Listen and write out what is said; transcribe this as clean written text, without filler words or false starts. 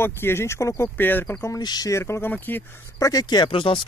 Aqui, a gente colocou pedra, colocamos lixeira, colocamos aqui. Pra que que é? Para os nossos